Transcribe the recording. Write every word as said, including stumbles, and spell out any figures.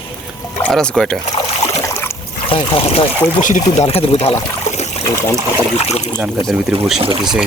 আর আছে কয়টা? হ্যাঁ হ্যাঁ হ্যাঁ, ওই বসির একটু ধান খাতের ধালা, ওই ধান খাতের ভিতরে। ধান খাতের ভিতরে বসি করতেছে।